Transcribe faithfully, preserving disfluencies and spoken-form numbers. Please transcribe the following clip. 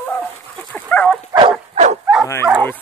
Behind Moose.